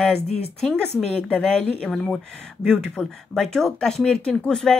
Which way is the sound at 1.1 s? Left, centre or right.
Left.